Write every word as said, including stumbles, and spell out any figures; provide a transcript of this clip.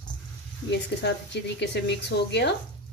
ये इसके साथ अच्छी तरीके से मिक्स हो गया।